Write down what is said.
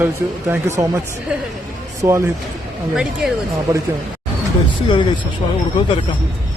Thank you so much. Swalih അല്ലേ? ആ, പഠിക്കുന്നത്. ബസ് കയറി കഴിച്ചു, പക്ഷേ കൊടുക്കുന്നത് തിരക്കാം.